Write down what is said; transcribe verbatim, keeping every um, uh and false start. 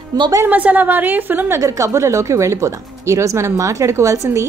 Mobile masala వారి film Nagar కబుర్లలోకి వెళ్ళిపోదాం. ఈ రోజు మనం మాట్లాడుకోవాల్సింది.